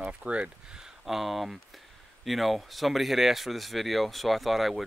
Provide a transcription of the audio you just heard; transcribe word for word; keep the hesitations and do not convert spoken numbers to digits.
Off grid. Um, you know, somebody had asked for this video, so I thought I would.